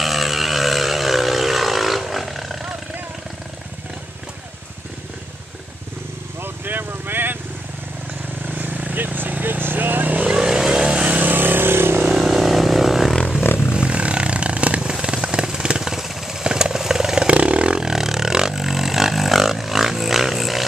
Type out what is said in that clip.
Oh, cameraman, getting some good shots.